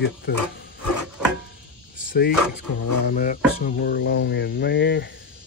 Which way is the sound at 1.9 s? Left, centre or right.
Left.